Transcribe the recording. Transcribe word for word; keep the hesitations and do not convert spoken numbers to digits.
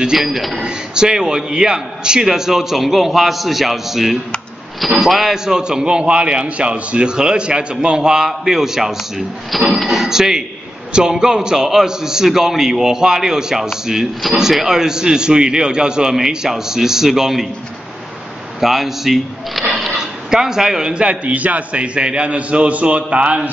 间的，所以我一样去的时候总共花四小时，回来的时候总共花两小时，合起来总共花六小时，所以总共走二十四公里，我花六小时，所以二十四除以六叫做每小时四公里。答案 C。刚才有人在底下谁谁亮的时候说答案。